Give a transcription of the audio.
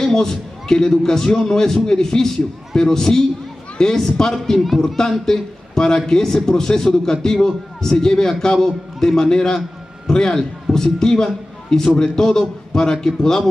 Vemos que la educación no es un edificio, pero sí es parte importante para que ese proceso educativo se lleve a cabo de manera real, positiva y sobre todo para que podamos.